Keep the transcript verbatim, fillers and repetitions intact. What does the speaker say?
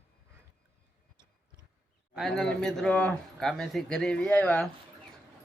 Finally મિત્રો, કામેથી ઘરે આવી આવ્યા.